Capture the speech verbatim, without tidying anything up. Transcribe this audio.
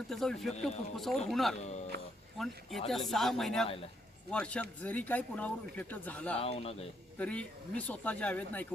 त्याचा इफेक्ट फुफ्फुसावर होणार, पण येत्या सहा महिन्यात, वर्षात जरी काही कोणावर इफेक्ट झाला तरी मी स्वतः जावेद नाईक.